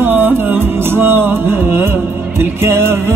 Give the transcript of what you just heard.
Zalim zalim dilkeve.